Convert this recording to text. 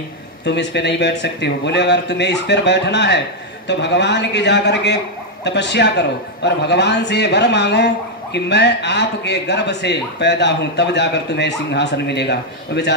तुम इस पे नहीं बैठ सकते हो। बोले अगर तुम्हें इस पर बैठना है तो भगवान की जाकर के तपस्या करो और भगवान से वर मांगो कि मैं आपके गर्भ से पैदा हूं, तब जाकर तुम्हें सिंहासन मिलेगा। वो बेचारा।